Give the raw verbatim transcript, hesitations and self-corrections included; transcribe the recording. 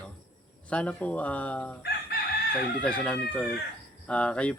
Sana po ah, sa imbitasyon namin to, eh, ah, kayo.